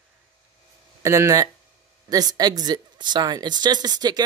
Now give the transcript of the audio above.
And then this exit sign. It's just a sticker.